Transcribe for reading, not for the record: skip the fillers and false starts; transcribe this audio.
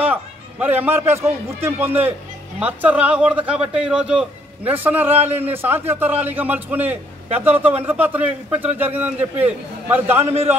మరి ఎంఆర్పిఎస్ గుర్తింపు ఉంది, మచ్చ రాకూడదు కాబట్టి ఈరోజు నిరసన ర్యాలీని శాంతియుత ర్యాలీగా మలుచుకుని పెద్దలతో వినతిపత్రం ఇప్పించడం జరిగిందని చెప్పి మరి దాన్ని మీరు.